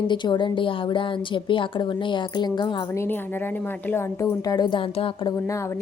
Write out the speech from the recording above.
చూడండి ఆవిడ అని చెప్పి అక్కడ ఉన్న ఏకలింగం అవనిని అనరాని మాటలు అంటూ ఉంటాడు. దాంతో అక్కడ ఉన్న అవని.